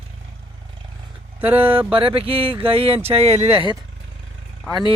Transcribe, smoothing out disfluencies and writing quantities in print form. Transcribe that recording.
तर बऱ्यापैकी गायी यांच्या यायलेल्या आहेत आणि.